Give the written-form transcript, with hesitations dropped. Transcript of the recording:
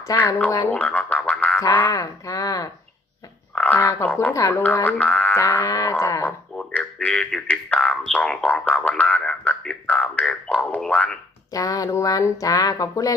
จ้าลุงวัน 9 โมงแล้วเนาะสาวนา ค่ะ ค่ะ ค่ะ ขอบคุณค่ะลุงวัน จ้า จ้า ขอบคุณเอฟซีที่ติดตามช่องของสาวนาเนี่ย และติดตามเลขของลุงวัน จ้าลุงวัน จ้า ขอบคุณห